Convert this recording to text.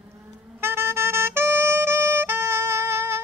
(no speech)